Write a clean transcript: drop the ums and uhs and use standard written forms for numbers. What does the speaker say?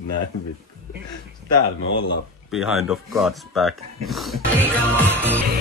Näin vittu. Täällä me ollaan behind of God's back.